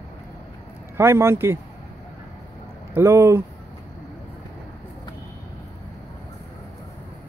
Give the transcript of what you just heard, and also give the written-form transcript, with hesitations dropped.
Hi monkey. Hello.